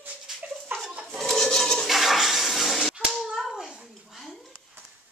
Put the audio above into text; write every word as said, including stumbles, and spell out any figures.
Hello, everyone.